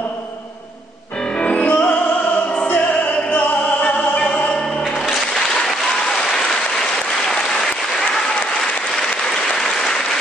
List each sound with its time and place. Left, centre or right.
1.4 s music: left
4.2 s music: left
5.0 s music: centre
5.5 s applause: centre